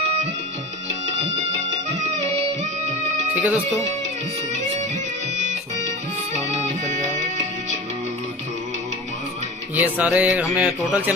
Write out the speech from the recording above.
ठीक है दोस्तों, सोनू निकल गया। ये सारे हमें टोटल।